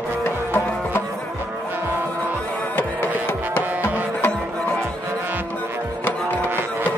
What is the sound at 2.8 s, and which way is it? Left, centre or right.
Music, left.